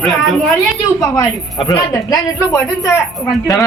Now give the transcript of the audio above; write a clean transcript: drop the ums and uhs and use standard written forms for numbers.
આ મોરિયા જેવું પવાડ્યું. આ દઢલાને એટલો બધો ને તો વાંચી.